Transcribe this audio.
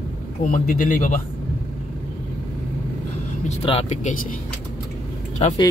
Kung magde-delay pa ba. Medyo traffic guys eh. Traffic.